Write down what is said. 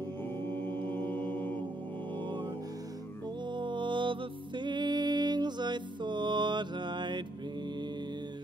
more. All the things I thought I'd been.